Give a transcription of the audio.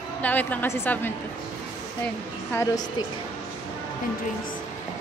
Lapit lang kasi sa amin to. Ayun, Haro stick and drinks.